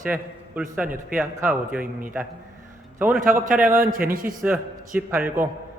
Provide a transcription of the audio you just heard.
울산 유토피아 카오디오입니다. 자, 오늘 작업 차량은 제네시스 G80.